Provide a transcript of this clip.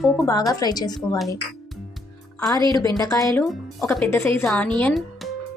పోపు బాగా ఫ్రై చేసుకోవాలి. 6-7 బెండకాయలు, ఒక పెద్ద సైజు ఆనియన్.